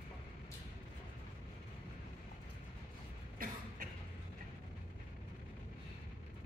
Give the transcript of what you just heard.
(no speech)